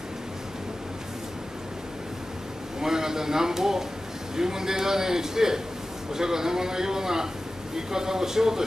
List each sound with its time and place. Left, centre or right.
2.8 s a man's voice: centre